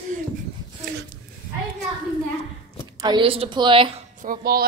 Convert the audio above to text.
I did not mean that. I used to play football.